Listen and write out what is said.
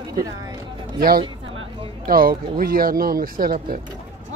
We did all right. Y'all. Oh, okay. Where y'all normally set up at?